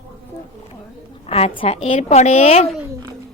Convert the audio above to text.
আচ্ছা, এরপরে।